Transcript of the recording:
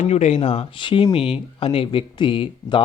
మాన్యుడైన షీమి అనే వ్యక్తి.